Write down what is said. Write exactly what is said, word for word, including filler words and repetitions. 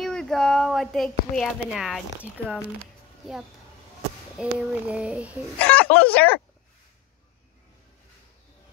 Here we go. I think we have an ad to come. Yep. Here it is. Loser.